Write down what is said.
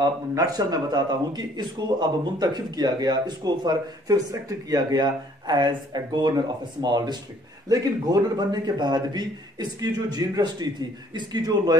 Nutshell में बताता हूं कि इसको अब मुंतखब किया गया, इसको फिर सेलेक्ट किया गया as a governor of a small district। लेकिन गवर्नर बनने के बाद भी इसकी जो जेनरसिटी थी, इसकी जो।